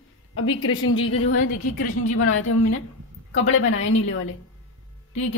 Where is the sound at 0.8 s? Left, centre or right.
Left.